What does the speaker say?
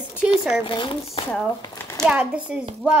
Two servings, so yeah, this is what.